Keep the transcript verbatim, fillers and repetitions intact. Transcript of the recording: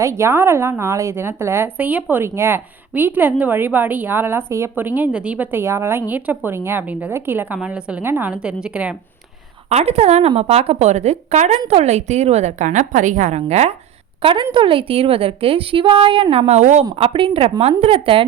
யாரெல்லாம் நாளைய தினத்தில் செய்ய போகிறீங்க, வீட்டில் இருந்து வழிபாடு யாரெல்லாம் செய்ய போகிறீங்க, இந்த தீபத்தை யாரெல்லாம் ஏற்ற போகிறீங்க அப்படின்றத கீழே கமெண்டில் சொல்லுங்கள், நானும் தெரிஞ்சுக்கிறேன். அடுத்ததாக நம்ம பார்க்க போகிறது கடன் தொல்லை தீர்வதற்கான பரிகாரங்க. கடன் தொல்லை தீர்வதற்கு சிவாய நம ஓம் அப்படின்ற மந்திரத்தை